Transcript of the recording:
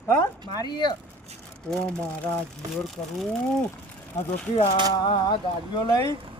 હા? મારી હે. ઓ મારા જીવર કરું, આ જોકી આ ગાડીઓ લઈ.